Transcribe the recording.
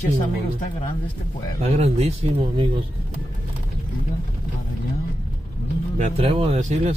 Amigo, está grande este pueblo. Está grandísimo, amigos. Mira, para allá. Me atrevo a decirles.